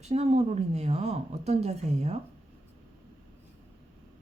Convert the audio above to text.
시나모롤이네요. 어떤 자세예요?